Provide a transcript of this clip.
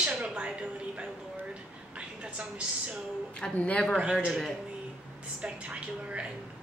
I wrote Liability by Lorde. I think that song is so I've never heard of it. Spectacular and